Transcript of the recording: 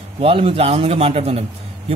వాళ్ళు మీతో ఆనందంగా మాట్లాడుతుంటారు.